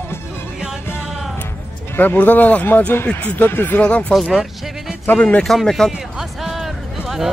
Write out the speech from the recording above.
Ve burada da lahmacun 300-400 liradan fazla. Tabii mekan mekan.